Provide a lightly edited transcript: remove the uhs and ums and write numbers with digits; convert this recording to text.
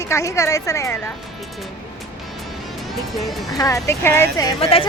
काही करायचं नाही याला. हा, ते खेळायचं आहे मग त्याच्या.